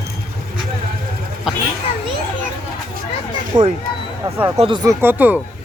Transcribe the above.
কই? আচ্ছা, কত কত?